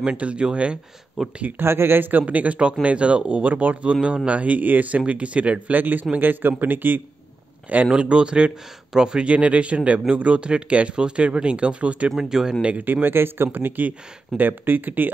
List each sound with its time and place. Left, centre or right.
0.0 s speech: right
1.2 s speech: centre
1.6 s speech: right
7.9 s speech: right
12.2 s speech: centre
12.6 s speech: right